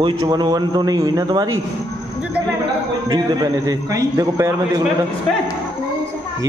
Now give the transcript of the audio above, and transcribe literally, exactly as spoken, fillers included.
कोई चुभन वुभन तो नहीं हुई ना तुम्हारी? जूते पहने थे। जूते पहने थे। देखो पैर में देख लो बेटा। नहीं।